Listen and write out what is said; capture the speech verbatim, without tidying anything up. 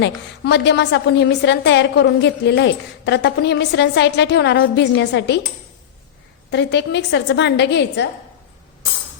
नाही. मध्यम असं आपण हे मिश्रण तयार करून घेतलेलं आहे. तर आता आपण हे मिश्रण साईडला ठेवणार आहोत भिजण्यासाठी. तर इथे एक मिक्सरचं भांडं घ्यायचं.